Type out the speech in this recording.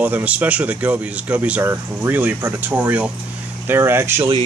With them, especially the gobies. Gobies are really predatorial. They're actually